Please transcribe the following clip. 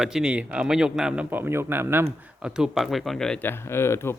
บัดที่นี่เอามายกน้ำนำ พ่อมายกน้ำนำ เอาธูปปักไว้ก่อนก็ได้จ้ะ เออ ธูป